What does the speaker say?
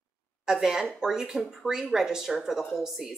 event, or you can pre-register for the whole season.